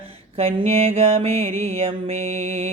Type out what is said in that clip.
കന്യകമേരിയമ്മേ.